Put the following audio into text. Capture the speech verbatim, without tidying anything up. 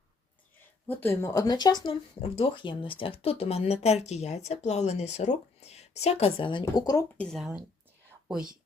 Готуємо одночасно в двох ємностях. Тут у мене натерті яйця, плавлений сирок, всяка зелень, укроп і зелень. Ой,